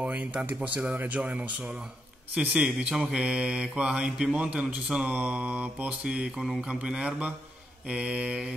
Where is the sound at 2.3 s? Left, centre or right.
Centre.